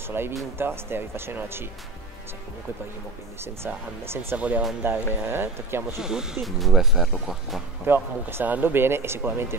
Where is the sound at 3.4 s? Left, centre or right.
Right.